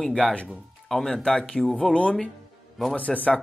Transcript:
Engasgo. Aumentar aqui o volume. Vamos acessar.